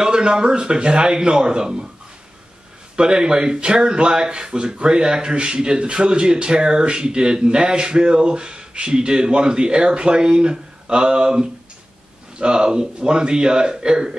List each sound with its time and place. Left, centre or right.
0.0 s speech: right
3.0 s speech: right